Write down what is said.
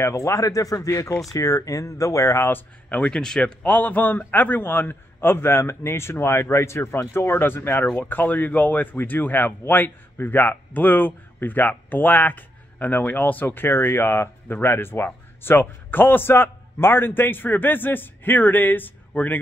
Have a lot of different vehicles here in the warehouse, and we can ship all of them, every one of them nationwide, right to your front door. Doesn't matter what color you go with. We do have white, we've got blue, we've got black, and then we also carry the red as well. So call us up. Martin, thanks for your business. Here it is. We're going to